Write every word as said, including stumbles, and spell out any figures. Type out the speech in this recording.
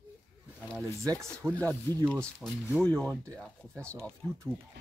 Mittlerweile sechshundert Videos von Jojo und der Professor auf YouTube.